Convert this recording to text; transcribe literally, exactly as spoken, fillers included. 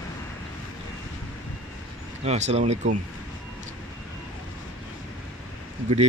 Ah, Assalamualaikum. Good.